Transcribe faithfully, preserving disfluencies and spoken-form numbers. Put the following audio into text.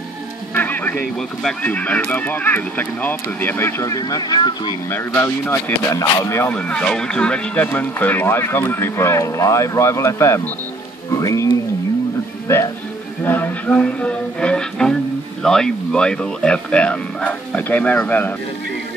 Okay, welcome back to Merivale Park for the second half of the F A Trophy match between Merivale United and Almy Almonds. Over to Reg Stedman for live commentary for Live Rival F M. Bringing you the best. Live Rival F M. Live Rival F M. Okay, Merivale.